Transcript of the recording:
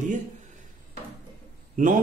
है। 9।